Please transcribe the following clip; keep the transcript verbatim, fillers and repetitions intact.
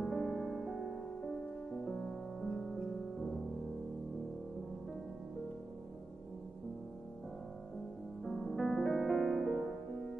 (no speech)